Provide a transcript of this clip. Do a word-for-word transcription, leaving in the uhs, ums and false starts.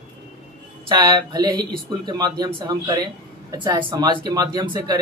चाहे भले ही स्कूल के माध्यम से हम करें, चाहे समाज के माध्यम से करें।